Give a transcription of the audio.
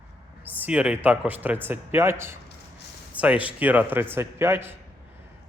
Сірий також 35. Цей шкіра 35.